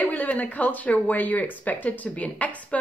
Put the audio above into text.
We live in a culture where you're expected to be an expert.